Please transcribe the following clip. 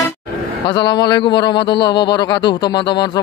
Assalamualaikum warahmatullahi wabarakatuh, teman-teman.